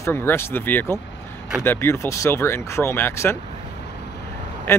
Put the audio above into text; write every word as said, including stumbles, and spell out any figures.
From the rest of the vehicle with that beautiful silver and chrome accent. And